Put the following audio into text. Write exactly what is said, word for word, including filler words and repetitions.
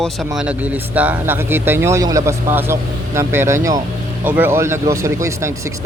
Sa mga naglilista, nakikita nyo yung labas-pasok ng pera nyo. Overall na grocery ko is ninety-six.